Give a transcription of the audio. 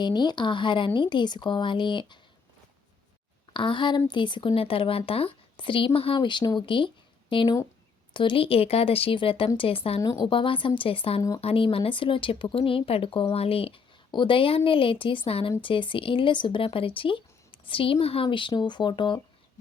లేని ఆహారాన్ని తీసుకోవాలి. ఆహారం తీసుకున్న తర్వాత శ్రీ మహావిష్ణువుకి నేను తొలి ఏకాదశి వ్రతం చేస్తాను, ఉపవాసం చేస్తాను అని మనసులో చెప్పుకుని పడుకోవాలి. ఉదయాన్నే లేచి స్నానం చేసి ఇల్లు శుభ్రపరిచి శ్రీ మహావిష్ణువు ఫోటో.